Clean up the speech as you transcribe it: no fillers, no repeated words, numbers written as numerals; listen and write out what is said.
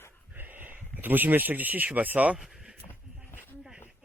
To musimy jeszcze gdzieś iść chyba, co?